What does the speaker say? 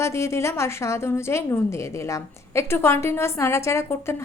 দিয়ে দিলাম আর স্বাদ অনুযায়ী নুন দিয়ে দিলাম। একটু কন্টিনিউয়াস নাড়াচাড়া করতে।